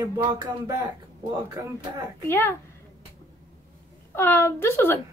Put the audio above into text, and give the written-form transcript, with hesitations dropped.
Welcome back. Welcome back. Yeah. This was a